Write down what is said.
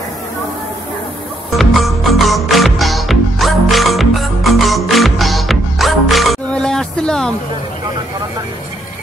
মেলায় আসছিলাম।